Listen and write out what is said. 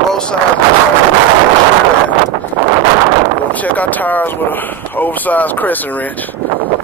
Both sides. We're gonna check our tires with an oversized crescent wrench.